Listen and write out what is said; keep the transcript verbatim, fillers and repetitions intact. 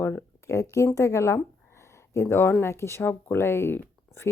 ওর কিনতে গেলাম, কিন্তু ওর নাকি সবগুলাই।